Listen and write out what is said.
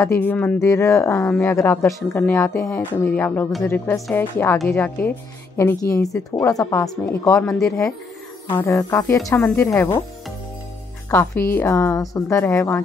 देवी मंदिर में अगर आप दर्शन करने आते हैं तो मेरी आप लोगों से रिक्वेस्ट है कि आगे जाके, यानी कि यहीं से थोड़ा सा पास में एक और मंदिर है और काफ़ी अच्छा मंदिर है, वो काफ़ी सुंदर है। वहाँ।